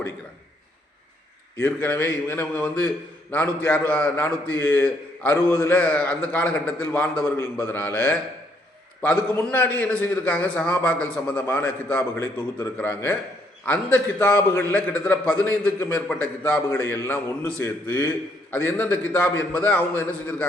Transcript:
படிக்கிறாங்க. ஏற்கனவே இவங்க வந்து 460 அந்த காலகட்டத்தில் வாழ்ந்தவர்கள் என்பதனால இப்போ அதுக்கு முன்னாடி என்ன செஞ்சிருக்காங்க, சஹாபாக்கள் சம்பந்தமான கிதாபுகளை தொகுத்திருக்கிறாங்க. அந்த கிதாபுகளில் கிட்டத்தட்ட 15க்கு மேற்பட்ட கிதாபுகளை எல்லாம் ஒன்று சேர்த்து அது எந்தெந்த கிதாபு என்பதை அவங்க என்ன செஞ்சிருக்காங்க.